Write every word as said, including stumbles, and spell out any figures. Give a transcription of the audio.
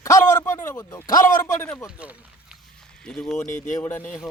కలవరపడినవద్దు, కలవరపడినవద్దు. ఇదిగో నీ దేవుడని.